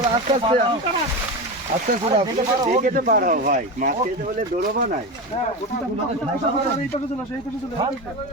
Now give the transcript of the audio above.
আস্তে আস্তে আস্তে আস্তে যাও। দেখে তো পার হও ভাই, মাছ খেতে বলে দৌড়বো নাই।